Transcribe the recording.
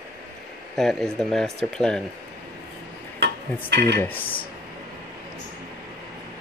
That is the master plan. Let's do this.